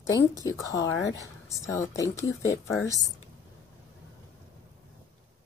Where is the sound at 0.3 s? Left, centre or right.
Centre.